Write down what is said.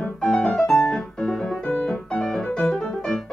(no speech)